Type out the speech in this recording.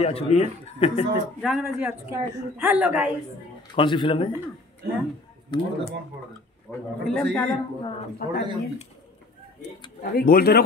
आ चुकी है। जांगड़ा जी आ चुके हैं। Hello guys. कौन सी फिल्म है? फिल्म का नाम पता नहीं है अभी। बोलते रहो।